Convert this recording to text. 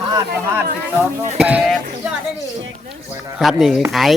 ฮาด 12 โล 8 ครับนี่ขาย